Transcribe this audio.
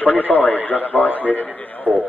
25, Zach Smith for.